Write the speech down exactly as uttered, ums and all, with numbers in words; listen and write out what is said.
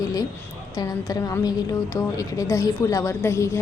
गेले. त्यानंतर आम्ही गेलो होतो इकडे दही पुलावर दही घ्या.